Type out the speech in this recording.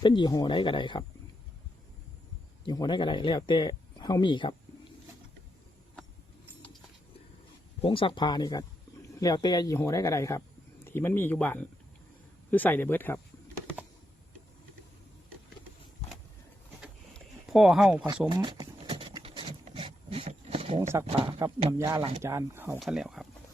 เป็นยี่ห้อใดก็ได้ครับ ยี่ห้อใดก็ได้แล้วแต่เฮามีครับ ผงซักผ้านี่ก็ แล้วแต่ยี่ห้อใดก็ได้ครับ ที่มันมีอยู่บ้าน คือใส่ได้เบิดครับ พอเฮาผสม ผงซักผ้ากับน้ำยาล้างจานเข้ากันแล้วครับ